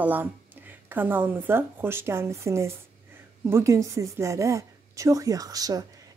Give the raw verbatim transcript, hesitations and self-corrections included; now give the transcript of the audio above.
Salam. Kanalımıza xoş gəlmisiniz. Bugün sizlərə çox yaxşı,